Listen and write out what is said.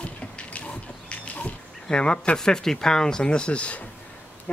I'm up to 50 pounds, and this is